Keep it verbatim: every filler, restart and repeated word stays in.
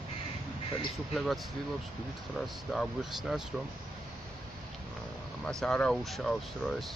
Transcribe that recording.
ხელისუფლება ცდილობს გვითხრას და აგვიხსნას, რომ ამას არ აუშავს, რომ ეს.